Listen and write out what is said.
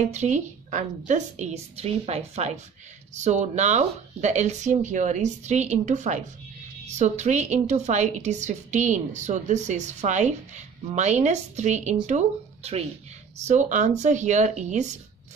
3 and this is 3 by 5. So now the LCM here is 3 into 5. So 3 into 5, it is 15. So this is 5 minus 3 into 3. So answer here is